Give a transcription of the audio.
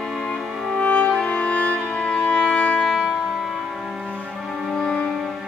(no speech)